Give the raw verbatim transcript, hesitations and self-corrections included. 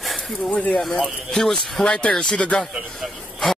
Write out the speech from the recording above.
Cooper, where's he at, man? He was right there. See the guy?